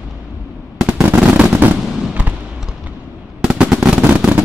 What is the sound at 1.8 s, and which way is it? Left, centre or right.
Fireworks, centre.